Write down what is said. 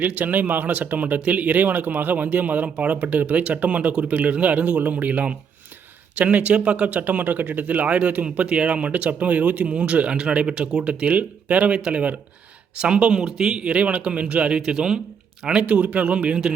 சென்னை மாகாண சட்டமன்றத்தில் இறைவணக்கமாக வந்தே மாதரம் பாடப்பட்டிருப்பதை சட்டமன்ற குறிப்புகளிலிருந்து அறிந்து கொள்ள முடியலாம். சென்னை சேப்பாக்கம் சட்டமன்ற கட்டிடத்தில் 1937ஆம் ஆண்டு செப்டம்பர் 23 அன்று நடைபெற்ற கூட்டத்தில் பேரவைத் தலைவர் சம்பமூர்த்தி இறைவணக்கம் என்று அறிவித்ததும் அனைத்து உறுப்பினர்களும் எழுந்து.